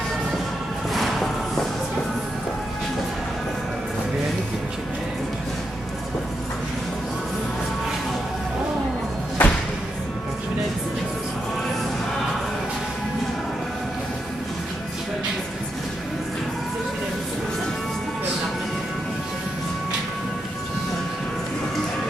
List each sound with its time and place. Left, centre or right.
0.9 s music: centre
9.4 s music: left